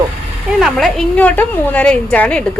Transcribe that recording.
ഇനി നമ്മൾ ഇങ്ങോട്ടും 3.5 ഇഞ്ചാണ് എടുക്കുന്നത്.